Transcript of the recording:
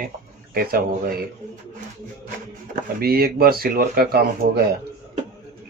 कैसा होगा ये। अभी एक बार सिल्वर का काम हो गया।